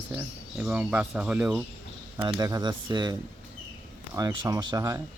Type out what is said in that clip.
এবং বাচ্চা হলেও দেখা যাচ্ছে অনেক সমস্যা হয়।